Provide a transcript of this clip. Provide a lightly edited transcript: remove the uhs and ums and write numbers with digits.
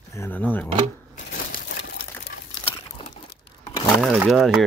And another one. I had a god here.